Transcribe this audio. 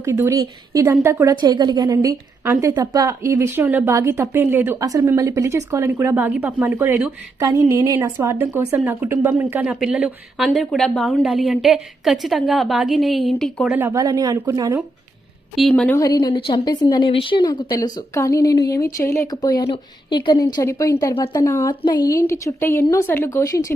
దూరి ఇదంతా కూడా చేయగలిగానండి. అంతే తప్ప ఈ విషయంలో బాగి తప్పేం లేదు. అసలు మిమ్మల్ని పెళ్లి చేసుకోవాలని కూడా బాగి పాపం అనుకోలేదు. కానీ నేనే నా స్వార్థం కోసం నా కుటుంబం ఇంకా నా పిల్లలు అందరూ కూడా బాగుండాలి అంటే ఖచ్చితంగా బాగినే ఈ ఇంటికి కోడలు అవ్వాలని అనుకున్నాను. ఈ మనోహరి నన్ను చంపేసిందనే విషయం నాకు తెలుసు. కానీ నేను ఏమీ చేయలేకపోయాను. ఇక నేను చనిపోయిన తర్వాత నా ఆత్మ ఈ ఇంటి చుట్టే ఎన్నోసార్లు ఘోషించింది.